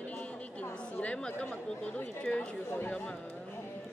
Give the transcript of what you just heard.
呢件事咧？因為今日個個都要追住佢咁樣。